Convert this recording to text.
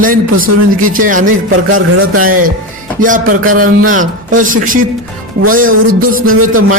Online फसवणुकीचे अनेक प्रकार घडत आहे. या प्रकारांना अशिक्षित वयोवृद्धच नव्हे तर.